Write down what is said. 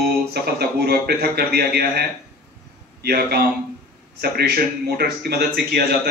सफलतापूर्वक पृथक कर दिया गया है। यह काम सेपरेशन मोटर्स की मदद से किया जाता।